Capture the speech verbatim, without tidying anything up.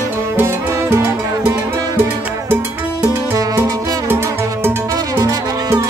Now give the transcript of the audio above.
(no speech)